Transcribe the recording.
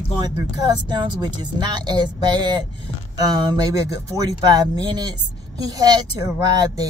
Going through customs, which is not as bad, maybe a good 45 minutes. He had to arrive there.